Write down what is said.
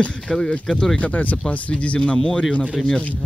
Которые катаются по Средиземноморью, например.